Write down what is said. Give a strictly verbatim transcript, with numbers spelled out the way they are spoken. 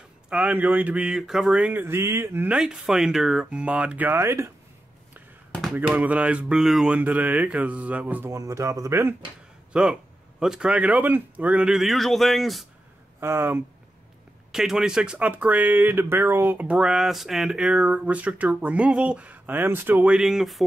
I'm going to be covering the Nitefinder mod guide. We're going with a nice blue one today, because that was the one on the top of the bin. So, let's crack it open. We're going to do the usual things. Um, K twenty-six upgrade, barrel brass, and air restrictor removal. I am still waiting for